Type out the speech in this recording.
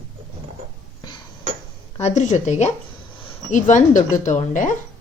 ಅದ್ರ ಜೊತೆಗೆ ಇದೊಂದು ದೊಡ್ಡ ತೊಗೊಂಡೆ.